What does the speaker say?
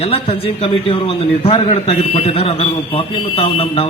ಎಲ್ಲ ತಂಜೀಮ್ ಕಮಿಟಿಯವರು ಒಂದು ನಿರ್ಧಾರಗಳು ತೆಗೆದುಕೊಟ್ಟಿದ್ದಾರೆ. ಅದರ ಒಂದು ಕಾಪಿಯನ್ನು ತಾವು ನಾವು.